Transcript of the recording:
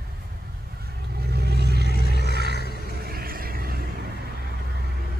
(no speech)